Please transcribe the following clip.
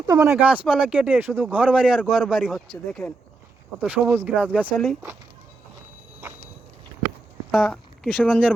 তো মানে গাছপালা কেটে শুধু ঘর বাড়ি আর ঘর বাড়ি হচ্ছে। দেখেন কত সবুজ গাছগাছালি। কিশোরগঞ্জের।